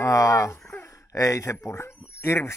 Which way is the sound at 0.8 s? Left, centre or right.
Left.